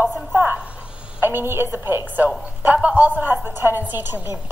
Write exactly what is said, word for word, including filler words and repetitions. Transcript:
Calls him fat. I mean, he is a pig, so. Peppa also has the tendency to be